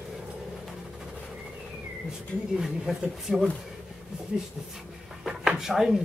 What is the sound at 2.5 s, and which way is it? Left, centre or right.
Speech, centre.